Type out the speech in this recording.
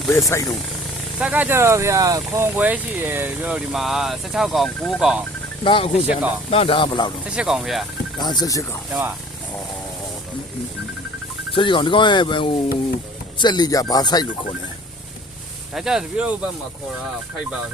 ဘယ်ဆိုင်တော့ စက်ကကြတော့ဗျာခွန်ခွဲရှိတယ်ပြီးတော့ဒီမှာ16ကောင်9ကောင် ဒါအခု 18ကောင် ဒါဘယ်လောက်တော့ 18ကောင်ဗျာ။ ဒါ18ကောင် ဒီမှာ ဩ18ကောင်ဒီကောင်ရဲ့ဟိုစက်လေးကြဘာဆိုင်လို့ခေါ်လဲ။ ဒါကြတပည့်တော်ဘက်မှာခေါ်တာဖိုက်ပါ။